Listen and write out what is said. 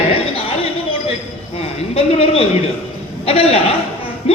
ನಾಳೆ ಇನ್ನು ನೋಡ್ಬೇಕು. ಹಾ, ಇನ್ ಬಂದು ಬರ್ಬೋದು ಬಿಡು. ಅದಲ್ಲ.